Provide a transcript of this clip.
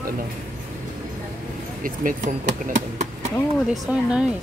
Ano? It's made from coconut. Oh, this one nice.